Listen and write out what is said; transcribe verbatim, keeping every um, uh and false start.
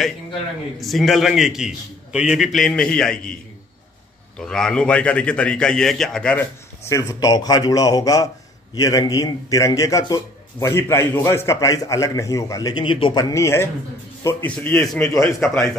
Single रंग एक ही। Single रंग एक ही, तो ये भी प्लेन में ही आएगी। तो रानू भाई का देखिए तरीका ये है कि अगर सिर्फ तौखा जुड़ा होगा ये रंगीन तिरंगे का तो वही प्राइस होगा, इसका प्राइस अलग नहीं होगा। लेकिन ये दो पन्नी है तो इसलिए इसमें जो है इसका प्राइस।